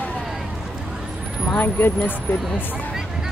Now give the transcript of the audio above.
My goodness, goodness.